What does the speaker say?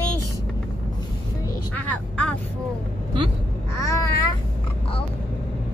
Fish. I have awful. Hmm? Oh.